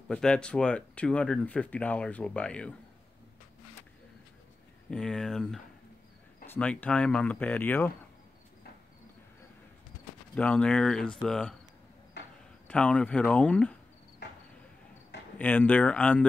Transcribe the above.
But that's what $250 will buy you. And it's nighttime on the patio. Down there is the town of Girón. And they're on